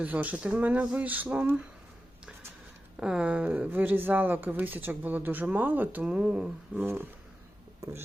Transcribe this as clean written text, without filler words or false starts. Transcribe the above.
Зошити в мене вийшло. Вирізалок і висічок було дуже мало, тому, ну, вже.